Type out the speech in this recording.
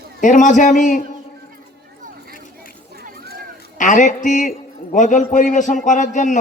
এর মাঝে আমি আরেকটি গজল পরিবেশন করার জন্য।